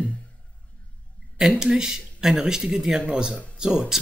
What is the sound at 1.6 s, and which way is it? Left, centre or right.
Speech, centre.